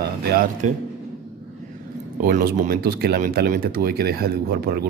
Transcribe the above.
de arte o en los momentos que lamentablemente tuve que dejar de dibujar por algún